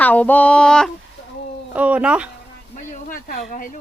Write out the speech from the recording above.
ฒ่าบ่ โอ้เนาะ มาอยู่ฮอดเฒ่าก็ให้ลู